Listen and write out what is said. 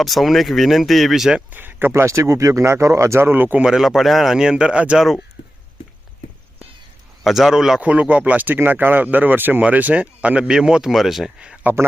આપ સૌને એક વિનંતી એવી છે કે પ્લાસ્ટિક ઉપયોગ ના કરો. હજારો લોકો મરેલા પડ્યા. આની અંદર હજારો હજારો લાખો લોકો આ પ્લાસ્ટિકના કારણે દર વર્ષે મરે છે અને બે મોત મરે છે. આપણા.